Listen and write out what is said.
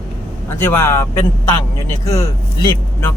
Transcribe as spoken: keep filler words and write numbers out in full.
อันที่ว่าเป็นตั้งอยู่นี่คือลิฟต์เนาะ.